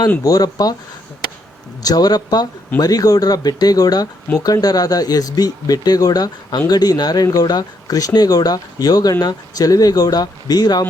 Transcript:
ಬೋರಪ್ಪ, ಜವರಪ್ಪ, ಮರಿಗೌಡರ ಬೆಟ್ಟೇಗೌಡ, ಮುಖಂಡರಾದ SB Bettegowda, Angadi Narayanagowda, Krishnegowda, Yoganna, Cheluvegowda, B Ramu.